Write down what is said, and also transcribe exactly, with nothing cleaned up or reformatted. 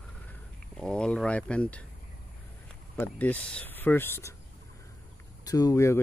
All ripened, but this first two we are going.